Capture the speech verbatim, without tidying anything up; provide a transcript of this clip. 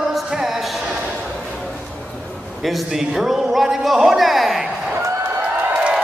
Cash is the girl riding the Hodag.